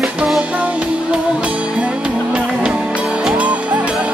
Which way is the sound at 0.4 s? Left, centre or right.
Centre.